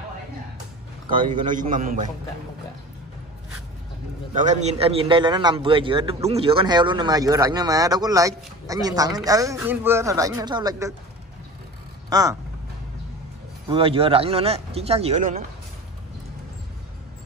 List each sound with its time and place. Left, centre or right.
1.1 s a man's voice: right
4.5 s a man's voice: centre
12.1 s speech: centre
13.7 s a man's voice: centre